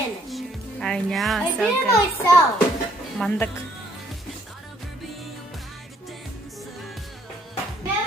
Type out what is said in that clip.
I know. So I did it good. Myself. Мундаг.